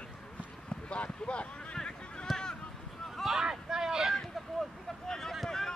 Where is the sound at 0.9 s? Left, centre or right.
Left.